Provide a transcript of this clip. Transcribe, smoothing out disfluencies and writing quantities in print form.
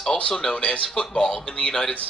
Also known as football in the United States.